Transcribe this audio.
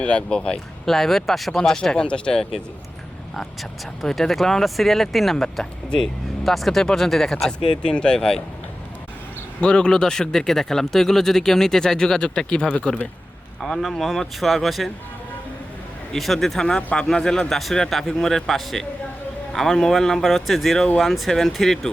রাখবো ভাই। Live weight 550 টাকা। 550 টাকা কেজি। আচ্ছা আচ্ছা, তো এটা দেখলাম আমরা সিরিয়ালের 3 নাম্বারটা। জি। তো আজকে তো এ পর্যন্ত দেখাচ্ছি। আজকে এই তিনটাই ভাই। গরুগুলো দর্শকদেরকে দেখালাম, তো এগুলো যদি কেউ নিতে চায় যোগাযোগটা কিভাবে করবে? আমার নাম মোহাম্মদ সোহাগ হোসেন, ঈশ্বরদী থানা, পাবনা জেলা, দাশুড়িয়া ট্রাফিক মোড়ের পাশে। আমার মোবাইল নাম্বার হচ্ছে 01732।